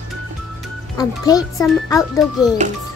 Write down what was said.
And played some outdoor games.